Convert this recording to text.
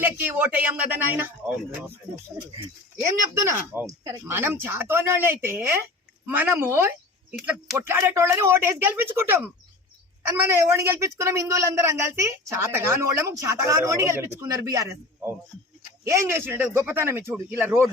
ఓటేయం కదా నాయన. ఏం చెప్తున్నా, మనం చాతోనైతే మనము ఇట్లా కొట్లాడేటోళ్ళని ఓటేసి గెలిపించుకుంటాం. కానీ మనం ఎవరిని గెలిపించుకున్నాం? హిందువులందరం కలిసి చాతగాని వాళ్ళము చాతగాని వాడిని గెలిపించుకున్నారు బీఆర్ఎస్. ఏం చేసిండు గొప్పతనం చూడు, ఇలా రోడ్డు.